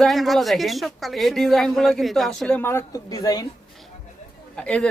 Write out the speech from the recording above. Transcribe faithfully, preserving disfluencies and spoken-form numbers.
ডিজাইনগুলো দেখেন, এই ডিজাইনগুলো কিন্তু আসলে মারাত্মক ডিজাইন। এই যে।